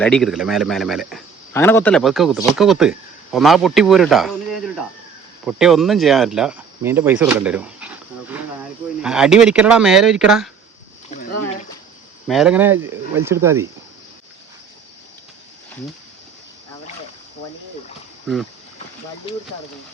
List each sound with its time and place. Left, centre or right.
0.0 s speech: centre
11.1 s a sound: left
12.3 s speech: centre
18.3 s speech: centre